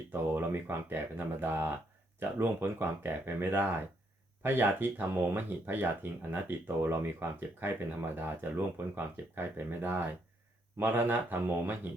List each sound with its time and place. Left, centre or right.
0.1 s speech: right